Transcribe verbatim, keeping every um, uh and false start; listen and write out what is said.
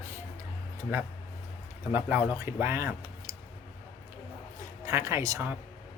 สำหรับ สำหรับเราเราคิดว่า ถ้าใครชอบ